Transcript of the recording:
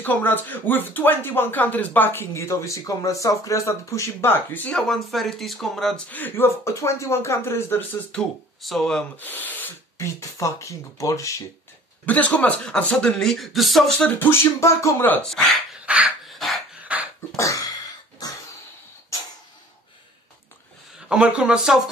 Comrades, with 21 countries backing it, obviously, comrades, South Korea started pushing back. You see how unfair it is, comrades? You have 21 countries versus 2. So, bit fucking bullshit. But yes, comrades, and suddenly, the South started pushing back, comrades. And well, comrades, South